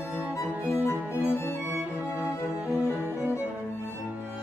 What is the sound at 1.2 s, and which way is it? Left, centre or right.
Music, left.